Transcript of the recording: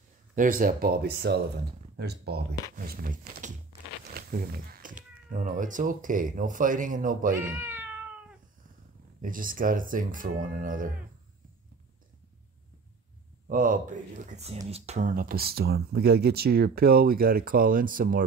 There's that Bobby Sullivan. There's Bobby. There's Mickey. Look at Mickey. No, no, it's okay. No fighting and no biting. They just got a thing for one another. Oh, baby, look at Sammy's purring up a storm. We got to get you your pill. We got to call in some more.